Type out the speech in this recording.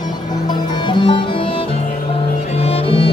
(no speech)